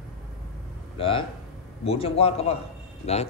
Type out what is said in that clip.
Đấy, 400W các bác. Đấy.